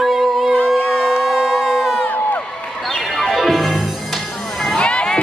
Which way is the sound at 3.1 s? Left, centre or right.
Centre.